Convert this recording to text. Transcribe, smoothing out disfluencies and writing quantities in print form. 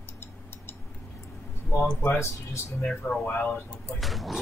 It's a long quest, you're just in there for a while, there's no point.